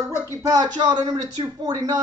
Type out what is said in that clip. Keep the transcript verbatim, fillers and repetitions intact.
Rookie patch auto number to two forty-nine.